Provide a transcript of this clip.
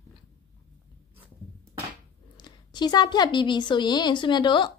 ချီစားဖြတ်ပြီးပြီဆိုရင် စုမြတ်တို့